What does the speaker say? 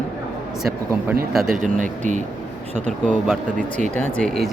সেপকো company, তাদের জন্য একটি সতর্ক বার্তা দিচ্ছি এটা যে এই।